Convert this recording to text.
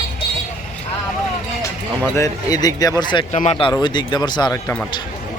আমাদের এই দিক দিয়ে পড়ছে একটা মাঠ, আর ওই দিক দিয়ে পড়ছে আর একটা মাঠ।